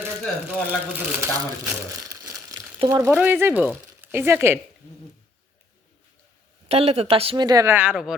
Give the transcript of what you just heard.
তোমার বড় হয়ে যাইব এই জ্যাকেট, তাহলে তো তাসমিরের আরো বড়।